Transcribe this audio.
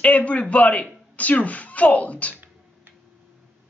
Everybody, it's your fault.